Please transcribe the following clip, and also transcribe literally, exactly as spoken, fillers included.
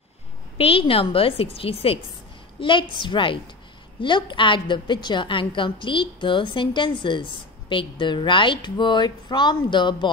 Page number sixty-six. Let's write. Look at the picture and complete the sentences. Pick the right word from the box.